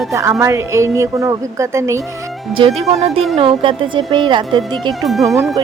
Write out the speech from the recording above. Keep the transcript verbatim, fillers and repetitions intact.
তো আমার এই নিয়ে কোনো অভিজ্ঞতা নেই। যদি কোনো দিন নৌকাতে চেপে এই রাতের দিকে একটু ভ্রমণ করি।